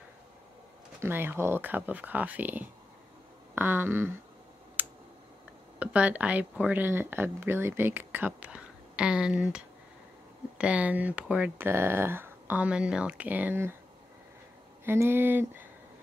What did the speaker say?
My whole cup of coffee. But I poured in a really big cup and then poured the almond milk in, and it